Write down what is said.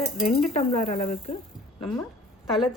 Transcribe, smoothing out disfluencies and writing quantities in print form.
2 tumbler அளவுக்கு நம்ம தலை.